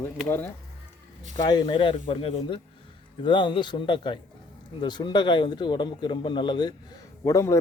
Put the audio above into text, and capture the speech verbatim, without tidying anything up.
இங்கே பாருங்கள், காய் நிறையா இருக்குது பாருங்கள். இது வந்து இதுதான் வந்து சுண்டைக்காய். இந்த சுண்டைக்காய் வந்துட்டு உடம்புக்கு ரொம்ப நல்லது. உடம்புல.